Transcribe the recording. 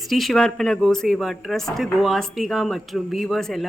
Sri சிவார்ப்பண கோசேவா trust, கோ ஆஸ்திகா மற்றும் viewers.